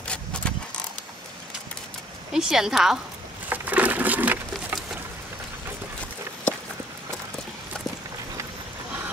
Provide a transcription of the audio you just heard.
你线头。